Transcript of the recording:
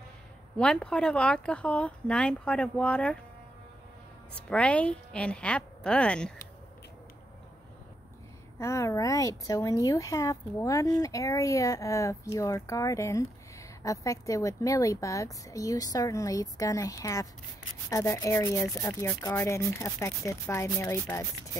1 part of alcohol, 9 part of water. Spray and have fun. Alright, so when you have one area of your garden affected with mealybugs, you certainly is gonna have other areas of your garden affected by mealybugs too.